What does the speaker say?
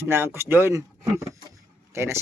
Na ang kusjoin. Kay na.